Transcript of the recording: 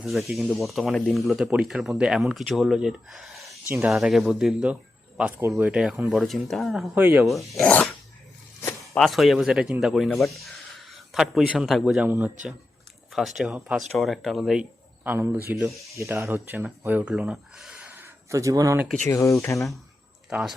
থাকি, কিন্তু বর্তমানের দিনগুলোতে পরীক্ষার মধ্যে এমন কিছু হলো যে চিন্তাধারাটাকে বদলে দিল। পাস করবো এটাই এখন বড় চিন্তা, হয়ে যাব, পাস হয়ে যাবো সেটা চিন্তা করি না, but third position থাকবো যেমন হচ্ছে। ফার্স্ট হওয়ার একটা আলাদাই আনন্দ ছিল, যেটা আর হচ্ছে না, হয়ে উঠলো না। তো জীবনে অনেক কিছুই হয়ে ওঠে না। তা আশা।